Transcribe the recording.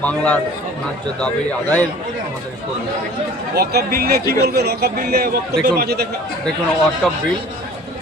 বাংলার ন্যায্য দাবি আদায়ের আমাদের করবে। ওয়াকফ বিল নিয়ে কি বলবেন? ওয়াকফ বিল নিয়ে বক্তব্যের মাঝে দেখা দেখুন, ওয়াকফ বিল।